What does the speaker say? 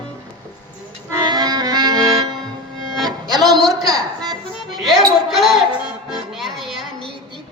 ಎಲ್ಲೋ ಮೂರ್ಖ. ಏ ಮೂರ್ಖಳೇ. ನ್ಯಾಯ ನೀತಿ.